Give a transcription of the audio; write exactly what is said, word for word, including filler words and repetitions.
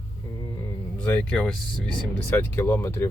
М, За якихось вісімдесят кілометрів.